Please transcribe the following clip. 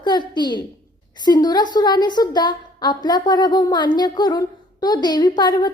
करतील. सिंदुरासुराने सुद्धा आपला पराभव मान्य करून तो देवी पार्वती.